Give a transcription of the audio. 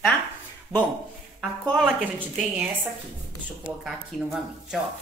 Tá? Bom, a cola que a gente tem é essa aqui. Deixa eu colocar aqui novamente, ó.